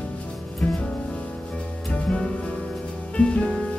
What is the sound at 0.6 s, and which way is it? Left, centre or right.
Music, centre.